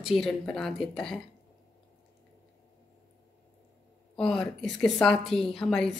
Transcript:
जीर्ण बना देता है। और इसके साथ ही हमारी।